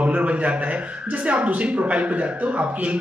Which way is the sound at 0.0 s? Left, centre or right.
Right.